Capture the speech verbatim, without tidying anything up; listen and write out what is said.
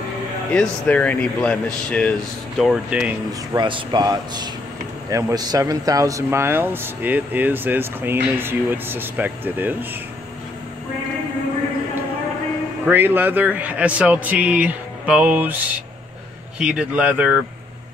Is there any blemishes, door dings, rust spots? And with seven thousand miles, it is as clean as you would suspect it is. Gray leather, S L T, Bose, heated leather.